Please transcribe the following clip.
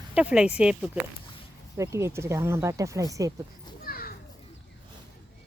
Butterfly ஷேப்புக்கு வெட்டி வச்சுருக்காங்க. பட்டர்ஃப்ளை ஷேப்புக்கு.